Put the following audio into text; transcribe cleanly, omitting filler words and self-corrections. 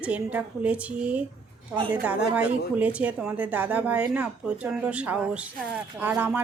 চেনটা খুলেছি, তোমাদের দাদাভাই খুলেছে। তোমাদের দাদাভাইয়ের না প্রচণ্ড সাহস, আর আমার।